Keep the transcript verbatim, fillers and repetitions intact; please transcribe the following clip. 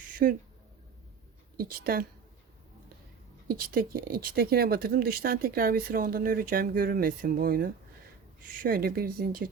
Şu içten içteki içtekine batırdım. Dıştan tekrar bir sıra ondan öreceğim. Görünmesin boynu. Şöyle bir zincir.